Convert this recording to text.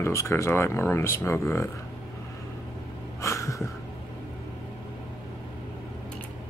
Because I like my room to smell good.